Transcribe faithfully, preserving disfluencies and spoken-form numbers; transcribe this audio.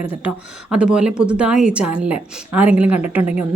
കേട്ടോ. അതുപോലെ പുതുതായി ഈ ചാനൽ ആരെങ്കിലും കണ്ടിട്ടുണ്ടെങ്കിൽ ഒന്ന്.